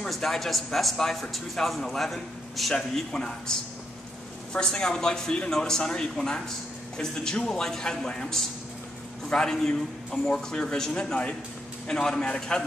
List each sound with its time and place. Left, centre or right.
0.1 s a man's voice: centre
2.7 s a man's voice: centre
4.6 s a man's voice: centre